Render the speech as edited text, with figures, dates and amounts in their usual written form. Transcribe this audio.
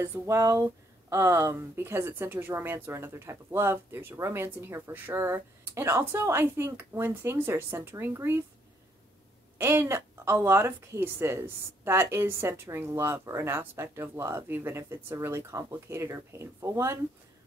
As well, because it centers romance or another type of love. There's a romance in here for sure. And also, I think when things are centering grief, in a lot of cases, that is centering love or an aspect of love, even if it's a really complicated or painful one.